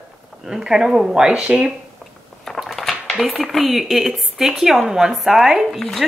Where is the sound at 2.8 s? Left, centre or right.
Centre.